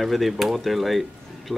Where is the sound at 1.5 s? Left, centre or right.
Right.